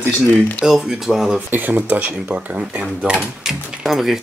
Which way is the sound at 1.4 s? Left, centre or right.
Right.